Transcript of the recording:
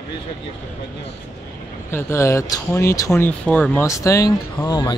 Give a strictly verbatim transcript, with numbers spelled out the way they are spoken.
Got the twenty twenty-four Mustang. Oh my